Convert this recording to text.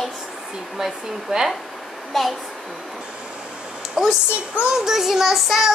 5 mais 5 é? 10. O segundo dinossauro.